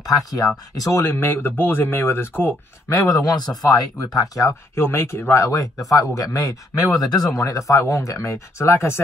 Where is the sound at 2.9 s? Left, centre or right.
Left.